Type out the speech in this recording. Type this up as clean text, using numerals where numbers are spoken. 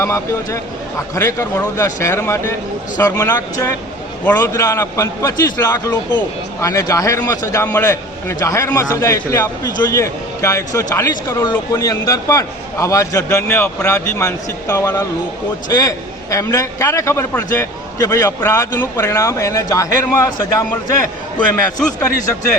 આપ્યો છે. આ ખરેખર વડોદરા શહેર માટે શર્મનાક છે. વડોદરાના 25 લાખ લોકો આને જાહેરમાં સજા મળે અને જાહેરમાં સજા એટલે આપવી જોઈએ કે આ 140 કરોડ લોકોની અંદર પણ આવા જઘન્ય અપરાધી માનસિકતાવાળા લોકો છે. એમને ક્યારે ખબર પડશે કે ભાઈ, અપરાધનું પરિણામ એને જાહેરમાં સજા મળશે તો એ મહેસૂસ કરી શકશે.